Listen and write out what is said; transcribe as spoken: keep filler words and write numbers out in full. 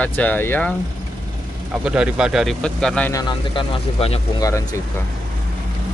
Jaya. Aku daripada ribet karena ini nanti kan masih banyak bongkaran juga.